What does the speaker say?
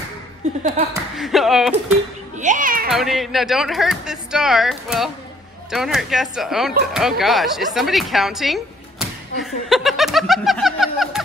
Oh. Yeah. How many? No, don't hurt the star. Well, don't hurt Gaston. Oh gosh, is somebody counting?